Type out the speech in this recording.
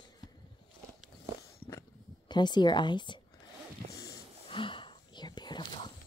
Can I see your eyes? You're beautiful.